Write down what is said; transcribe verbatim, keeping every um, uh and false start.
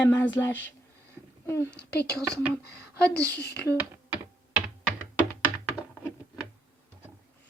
Yemezler. Peki o zaman. Hadi süslü.